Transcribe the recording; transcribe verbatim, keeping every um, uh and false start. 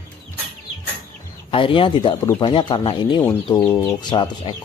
Airnya tidak perlu banyak karena ini untuk seratus ekor.